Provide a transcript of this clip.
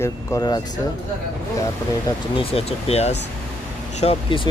করে রাখছে। তারপরে এটা হচ্ছে নিচে হচ্ছে পেঁয়াজ, সব কিছু।